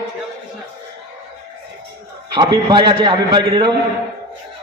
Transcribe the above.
হাবিব ভাই আছে, হাবিব ভাইকে দিয়ে দাও।